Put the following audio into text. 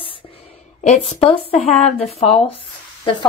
It's supposed to have the false.